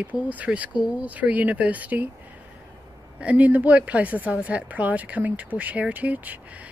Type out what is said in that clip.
People through school, through university, and in the workplaces I was at prior to coming to Bush Heritage.